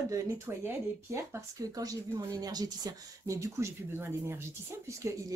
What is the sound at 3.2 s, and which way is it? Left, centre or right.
Speech, right.